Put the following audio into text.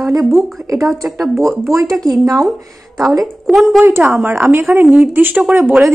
তাহলে বুক এটা হচ্ছে একটা বইটা কি নাউন, তাহলে কোন বইটা আমার, আমি এখানে নির্দিষ্ট করে বলে।